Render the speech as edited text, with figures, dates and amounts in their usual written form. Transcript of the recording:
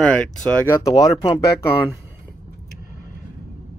Alright, so I got the water pump back on.